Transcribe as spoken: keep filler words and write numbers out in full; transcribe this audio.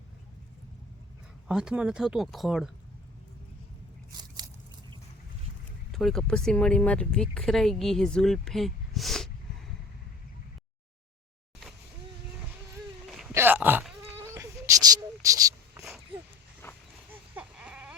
હાથમાં નથી આવતું આ ખડ. થોડીક પછી મળી મારે વિખરાઈ ગઈ હે ઝુલ્ફે.